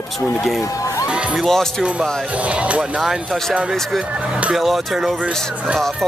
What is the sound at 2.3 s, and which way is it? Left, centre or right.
Speech, centre.